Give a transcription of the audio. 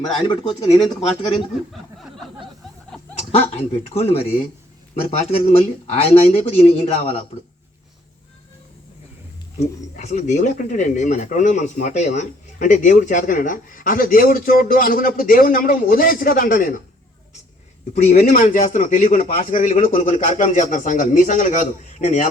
మరి ఆయన పెట్టుకోవచ్చు, నేను ఎందుకు పాస్టర్ గారు ఎందుకు? ఆయన పెట్టుకోండి. మరి పాస్టర్ గారికి మళ్ళీ ఆయన అయిపోతే ఈయన రావాలి అప్పుడు. అసలు దేవుడు ఎక్కడంటాడండి? మనం ఎక్కడ ఉన్నా మనం స్మార్ట్ అయ్యామా అంటే దేవుడు చేతకనాడా? అసలు దేవుడు చూడ్డు అనుకున్నప్పుడు దేవుడిని నమ్మడం వదిలేసి కదా అంట నేను. ఇప్పుడు ఇవన్నీ మనం చేస్తున్నాం తెలియకుండా, పాస్టర్ గారు తెలియకుండా కొన్ని కొన్ని కార్యక్రమాలు చేస్తున్నారు సంఘాలు. మీ సంఘాలు కాదు, నేను.